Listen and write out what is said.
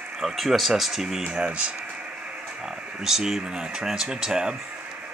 QSSTV has receive and a transmit tab.